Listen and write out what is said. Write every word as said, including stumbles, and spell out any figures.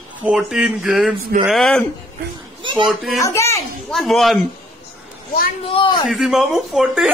Fourteen games, man. Fourteen. Again. One. One. One more. Easy, Mamu. Fourteen.